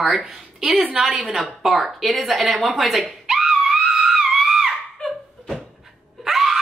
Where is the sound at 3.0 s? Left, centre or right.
Centre.